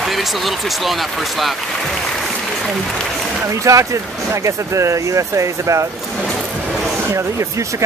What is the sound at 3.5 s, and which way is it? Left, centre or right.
Speech, right.